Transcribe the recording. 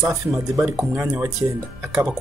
Safi Madiba ari ku mwanya wa 9, akaba.